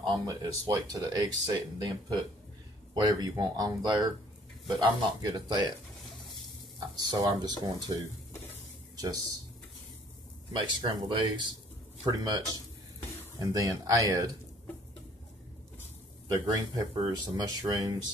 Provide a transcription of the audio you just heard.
Omelet is wait till the eggs set and then put whatever you want on there. But I'm not good at that. So I'm just going to just make scrambled eggs pretty much, and then add the green peppers, the mushrooms.